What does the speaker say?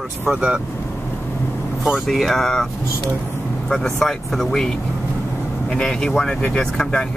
For the site for the week, and then he wanted to just come down here.